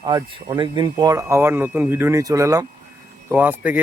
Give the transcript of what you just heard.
আজ অনেক দিন পর আবার নতুন ভিডিও নিয়ে চলে এলাম। তো আজ থেকে।